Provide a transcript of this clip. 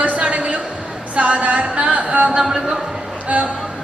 ആണെങ്കിലും സാധാരണ നമ്മളിപ്പം.